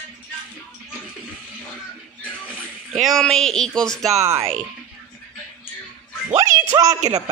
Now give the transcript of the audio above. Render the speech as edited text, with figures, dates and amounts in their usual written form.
Kill me equals die. What are you talking about?